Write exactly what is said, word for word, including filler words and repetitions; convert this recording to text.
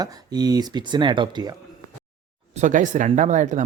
ഈ സ്പിറ്റ്സിനെ അഡോപ്റ്റ് ചെയ്യുക. So guys, രണ്ടാമതായിട്ട്.